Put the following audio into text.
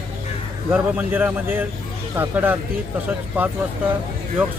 गर्भमंदिरामध्ये काकड आरती तसंच 5 वाजता योग.